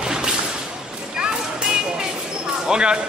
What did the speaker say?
En garde.